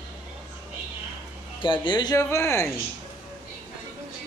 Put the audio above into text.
Cadê o Giovanni?